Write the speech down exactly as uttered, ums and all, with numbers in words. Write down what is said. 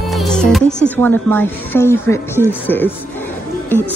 So this is one of my favourite pieces. It's